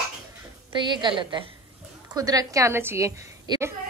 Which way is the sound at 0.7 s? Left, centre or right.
Centre.